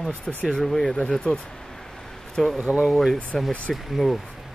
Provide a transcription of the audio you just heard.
Что все живые, даже тот, кто головой ну,